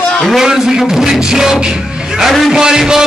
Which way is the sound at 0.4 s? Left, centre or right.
Centre.